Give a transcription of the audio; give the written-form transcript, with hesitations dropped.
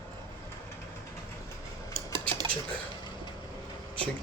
Çık çık. Çık.